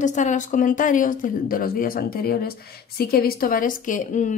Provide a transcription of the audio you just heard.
Contestar a los comentarios de los vídeos anteriores, sí que he visto varios que